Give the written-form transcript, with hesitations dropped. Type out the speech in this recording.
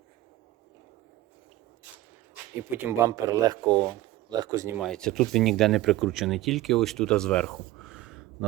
І потім бампер легко, легко знімається. Тут він ніде не прикручений, тільки ось тут зверху.